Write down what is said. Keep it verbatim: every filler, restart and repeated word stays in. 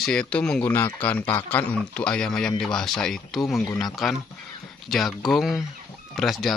Itu menggunakan pakan untuk ayam-ayam dewasa itu menggunakan jagung, beras jagung.